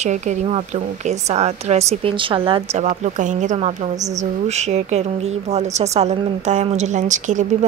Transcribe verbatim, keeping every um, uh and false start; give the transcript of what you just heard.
Share कर रही हूँ आप लोगों के साथ रेसिपी। इंशाल्लाह जब आप लोग कहेंगे तो मैं आप लोगों से ज़रूर शेयर करूँगी। बहुत अच्छा सालन बनता है, मुझे लंच के लिए भी।